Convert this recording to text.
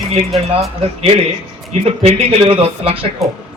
ಲಿಂಕ್ಗಳನ್ನ ಅದನ್ನ ಕೇಳಿ ಇನ್ನು ಪೆಂಡಿಂಗ್ ಅಲ್ಲಿ ಇರೋದು 10 ಲಕ್ಷಕ್ಕೂ.